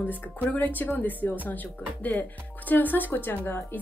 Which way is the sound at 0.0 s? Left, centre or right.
Left.